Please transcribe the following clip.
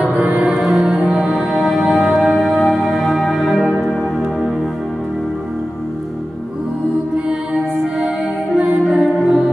Who can say where the